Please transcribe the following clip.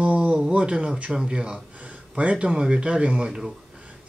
Вот оно в чем дело. Поэтому Виталий мой друг.